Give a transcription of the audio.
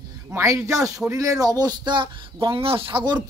মায়ের যা শরীরের অবস্থা, গঙ্গাসাগর।